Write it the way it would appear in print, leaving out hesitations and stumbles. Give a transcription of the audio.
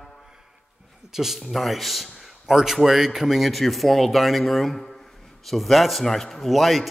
Just nice. Archway coming into your formal dining room. So that's nice. Light.